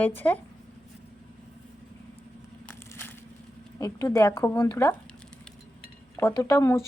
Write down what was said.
হয়েছে। একটু দেখো বন্ধুরা, কতটা।